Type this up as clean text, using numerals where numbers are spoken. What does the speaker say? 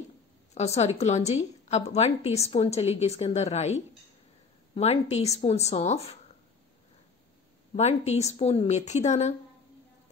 और सॉरी कलौंजी। अब 1 टीस्पून चली गई इसके अंदर राई, 1 टीस्पून सौंफ, 1 टीस्पून मेथी दाना।